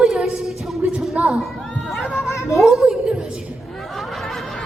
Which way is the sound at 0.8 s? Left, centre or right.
Right.